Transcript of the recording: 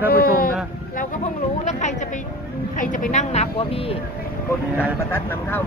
ท่านผู้ชมนะ เราก็เพิ่งรู้แล้วใครจะไปนั่งนับวะพี่ คนสั่งประทัดนำเข้า